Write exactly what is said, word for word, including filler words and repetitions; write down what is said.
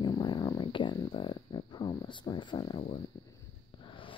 On my arm again, but I promised my friend I wouldn't.